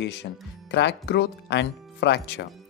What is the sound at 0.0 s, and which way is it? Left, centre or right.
Speech, left.